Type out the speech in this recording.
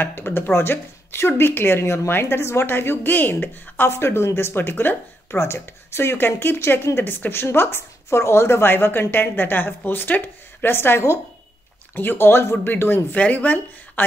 The project should be clear in your mind. That is, what have you gained after doing this particular project. So you can keep checking the description box for all the Viva content that I have posted. Rest, I hope you all would be doing very well.